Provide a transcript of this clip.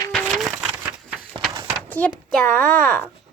귀엽죠?